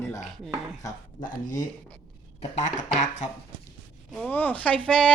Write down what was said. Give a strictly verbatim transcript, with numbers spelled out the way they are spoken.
นี่แหละครับ และอันนี้กระตากกระตากครับ โอ้ไข่แฝ